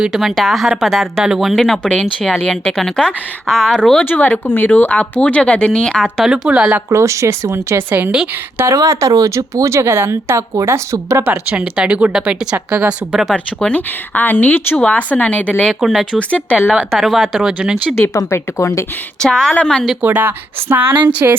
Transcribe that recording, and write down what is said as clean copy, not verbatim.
ఇటువంటి ఆహార పదార్థాలు వండినప్పుడు ఏం చేయాలి అంటే కనుక ఆ రోజు వరకు మీరు ఆ పూజ గదిని ఆ తలుపులు అలా క్లోజ్ చేసి ఉంచేసేయండి. తర్వాత రోజు పూజ గది అంతా కూడా శుభ్రపరచండి. తడిగుడ్డ పెట్టి చక్కగా శుభ్రపరచుకొని ఆ నీచు వాసన అనేది లేకుండా చూసి తరువాత రోజు నుంచి దీపం పెట్టుకోండి. చాలామంది కూడా స్నానం చేసి.